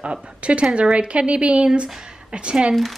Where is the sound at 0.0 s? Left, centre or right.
Right.